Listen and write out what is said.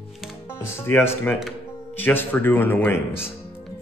This is the estimate just for doing the wings.